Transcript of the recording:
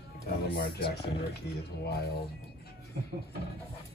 That Lamar Jackson rookie is wild.